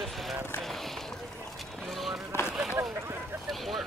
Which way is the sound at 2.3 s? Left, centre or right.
Left.